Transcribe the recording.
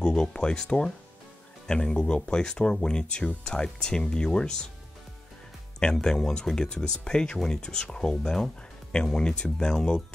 Google Play Store, and in Google Play Store we need to type TeamViewers, and then once we get to this page we need to scroll down and we need to download